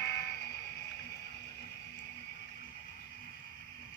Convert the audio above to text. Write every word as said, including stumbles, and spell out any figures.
(no speech)